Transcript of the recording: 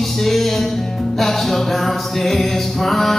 Said that you're downstairs crying.